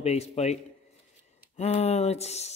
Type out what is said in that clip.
Base plate. Let's